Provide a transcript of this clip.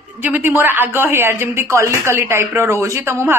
ଯେମିତି ମୋର ଆଗ ହେୟାର ଯେମିତି କଲି କଲି ଟାଇପର ରହୁଛି, ତ ମୁଁ।